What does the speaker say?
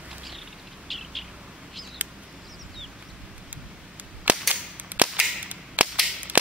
(no speech)